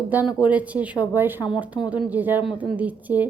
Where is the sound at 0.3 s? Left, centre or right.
Centre.